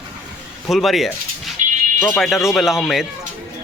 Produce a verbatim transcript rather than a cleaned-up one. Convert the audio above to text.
Phulbaria, proprietor Rubel Ahmed.